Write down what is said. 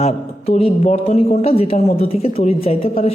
আর তড়িৎ বর্তনী কোনটা? যেটার মধ্য থেকে তড়িৎ যাইতে পারে।